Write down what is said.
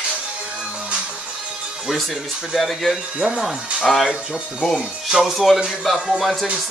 What you say? Let me spit that again? Yeah, man. Alright. Drop it. Boom. Shout out to all of you back home and things.